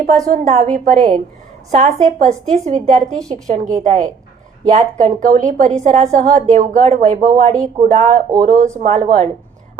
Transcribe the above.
पासून 10वीपर्यंत 635 विद्यार्थी शिक्षण घेत आहेत. यात कणकवली परिसरासह देवगड, वैभववाडी, कुडाळ, ओरोस, मालवण.